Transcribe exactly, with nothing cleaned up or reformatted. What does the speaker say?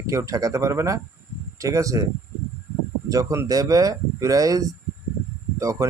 কেউ ঠেকাতে পারবে না, ঠিক আছে? যখন দেবে প্রাইজ তখন।